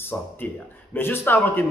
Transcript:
Sante a. Men jis avan ke.